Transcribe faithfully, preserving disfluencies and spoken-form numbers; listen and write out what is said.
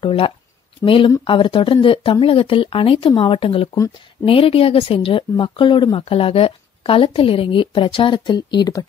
மேலும் அவர் தொடர்ந்து தமிழகத்தில் அனைத்து மாவட்டங்களுக்கும் நேரடியாக சென்று மக்களோடு மக்களாக களத்தில் இறங்கி பிரச்சாரத்தில் ஈடுபட்டு.